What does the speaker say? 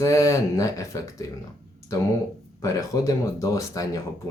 Це неефективно. Тому переходимо до останнього пункту.